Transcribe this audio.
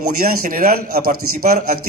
Comunidad en general a participar activamente.